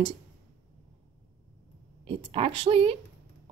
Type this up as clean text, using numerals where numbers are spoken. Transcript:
It's actually